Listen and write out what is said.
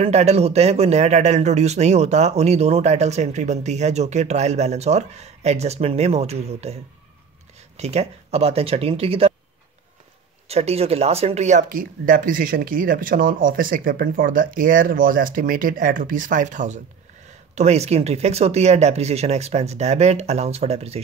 Title होते हैं, कोई नया टाइटल इंट्रोड्यूस नहीं होता, उन्हीं दोनों टाइटल से एंट्री बनती है जो कि ट्रायल बैलेंस और एडजस्टमेंट में मौजूद होते हैं। ठीक है, अब आते हैं छठी एंट्री की तरफ। छठी जो कि लास्ट एंट्री है आपकी डेप्रिसिएशन की। Depreciation on office equipment for the year was estimated at ₹5,000। तो भाई इसकी एंट्री फिक्स होती है, depreciation expense debit, allowance for depreciation।